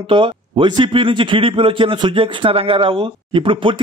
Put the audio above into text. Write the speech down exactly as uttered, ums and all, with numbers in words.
YCP నుంచి టీడీపీలో చేరిన సుజయకృష్ణ రంగారావు ఇప్పుడు పూర్తి.